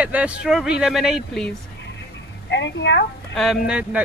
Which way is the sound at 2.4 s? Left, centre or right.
Left.